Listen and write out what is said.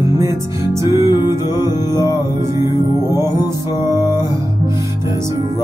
Commit to the love you offer. There's a